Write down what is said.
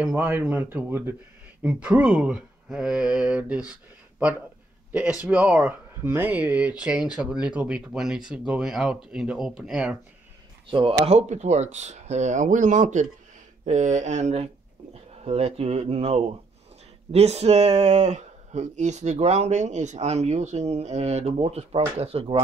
Environment would improve this, but the SVR may change a little bit when it's going out in the open air. So I hope it works. I will mount it and let you know. This is the grounding. Is I'm using the Watersprout as a ground.